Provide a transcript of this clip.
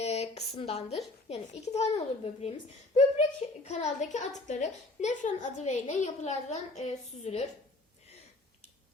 Kısımdandır. Yani iki tane olur böbreğimiz. Böbrek kanaldaki atıkları nefron adı verilen yapılardan süzülür.